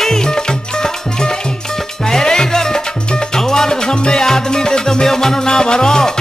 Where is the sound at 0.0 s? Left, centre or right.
Left.